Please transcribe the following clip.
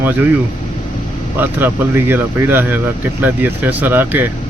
જોયું, પાથરા પલળી ગયેલા પડ્યા છે. હવે કેટલા દિવસ થ્રેસર હાકે.